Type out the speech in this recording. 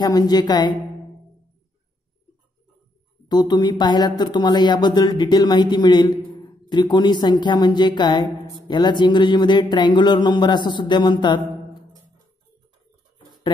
म्हणजे काय तो तुम्ही पाहिलात तर तुम्हाला याबद्दल डिटेल माहिती मिळेल. त्रिकोणी संख्या म्हणजे काय, यालाच इंग्रजीमध्ये ट्रायंग्युलर नंबर असं सुद्धा म्हणतात.